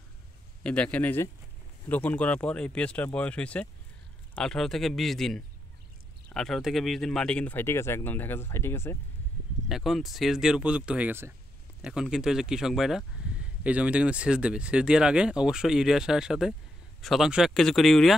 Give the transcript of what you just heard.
এই দেখেন, এই যে রোপণ করার পর এই পেঁয়াজটার বয়স হয়েছে 18 থেকে 20 দিন। 18 থেকে 20 দিন মাটি কিন্তু ফাইটে গেছে, একদম দেখা যাচ্ছে ফাইটে গেছে। এখন সেচ দেওয়ার উপযুক্ত হয়ে গেছে। এখন কিন্তু এই যে কৃষক ভাইরা এই জমিতে কিন্তু সেচ দেবে। সেচ দেওয়ার আগে অবশ্যই ইউরিয়া সারের সাথে শতাংশ 1 কেজি করে ইউরিয়া।